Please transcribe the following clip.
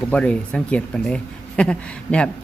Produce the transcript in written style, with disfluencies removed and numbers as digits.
ก็บ่ได้สังเกตปานใด นะครับ